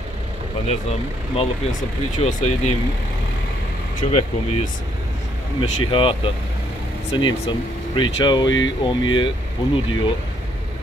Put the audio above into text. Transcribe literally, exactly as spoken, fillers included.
Pa ne znam, malo prije sam pričao sa jednim čovjekom iz Mešihata. Sa njim sam pričao i on mi je ponudio.